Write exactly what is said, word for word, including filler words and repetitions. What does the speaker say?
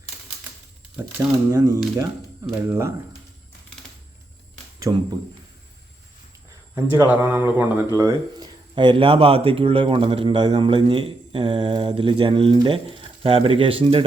പച്ച, മഞ്ഞ, നീല, വെള്ള, ചുമപ്പ്, അഞ്ച് കളറാണ് നമ്മൾ കൊണ്ടുവന്നിട്ടുള്ളത്. എല്ലാ ഭാഗത്തേക്കുള്ളത് കൊണ്ടുവന്നിട്ടുണ്ട്. അത് നമ്മളിനി അതിൽ ജനലിന്റെ ഫാബ്രിക്കേഷന്റെ.